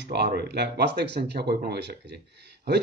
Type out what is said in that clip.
to R હોય, એટલે વાસ્તવિક સંખ્યા કોઈ પણ હોઈ શકે છે. હવે.